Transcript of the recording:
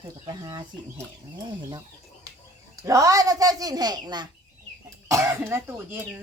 เธอก็ไปหาสิ่งแห้งเด้เห็นเนาะ ร้อยนะใช่สิ่งแห้งนะ ในตู้เย็น